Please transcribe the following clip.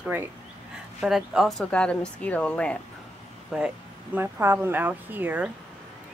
Great. But I also got a mosquito lamp. But my problem out here